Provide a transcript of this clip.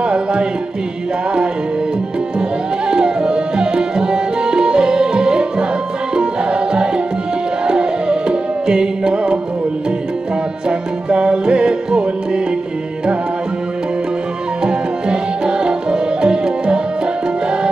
पिराए। केही नबोली प्रचण्डले ओली गिराए।